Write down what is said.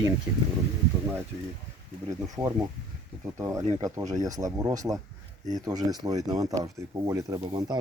Алінки, хто знає цю її гібридну форму. Тобто то Алінка теж є слаборосла, її теж не слоїть навантажити. І поволі треба вантажити.